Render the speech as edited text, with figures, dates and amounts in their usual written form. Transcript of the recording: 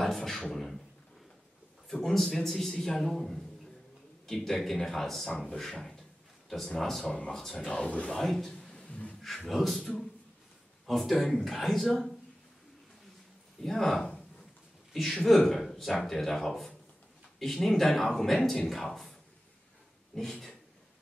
Verschonen. Für uns wird sich sicher lohnen, gibt der General Sang Bescheid. Das Nashorn macht sein Auge weit. Schwörst du auf deinen Kaiser? Ja, ich schwöre, sagt er darauf. Ich nehme dein Argument in Kauf. Nicht,